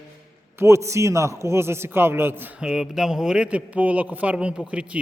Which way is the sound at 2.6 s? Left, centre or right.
Centre.